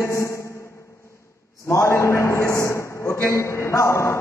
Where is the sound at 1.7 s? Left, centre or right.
Left.